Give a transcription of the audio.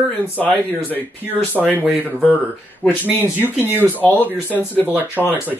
Inside here is a pure sine wave inverter, which means you can use all of your sensitive electronics like